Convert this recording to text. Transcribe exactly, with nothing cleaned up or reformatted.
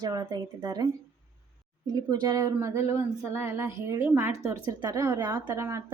ಜವಳ ತೆಗಿತಿದ್ದಾರೆ. ಇಲ್ಲಿ ಪೂಜಾರಿ ಅವರು ಮೊದಲು ಒಂದ್ಸಲ ಎಲ್ಲ ಹೇಳಿ ಮಾಡಿ ತೋರಿಸಿರ್ತಾರೆ. ಅವ್ರು ಯಾವ ಥರ ಮಾಡ್ತಾರೆ.